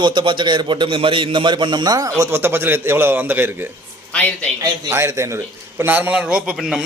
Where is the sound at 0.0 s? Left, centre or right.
Right.